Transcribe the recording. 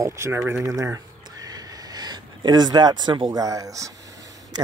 Mulch and everything in there. It is that simple, guys.